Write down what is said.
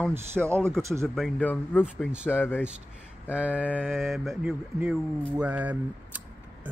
So all the gutters have been done, roof's been serviced, new.